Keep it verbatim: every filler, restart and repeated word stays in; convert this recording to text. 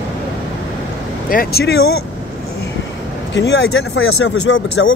Yeah, cheerio. Can you identify yourself as well? Because I will.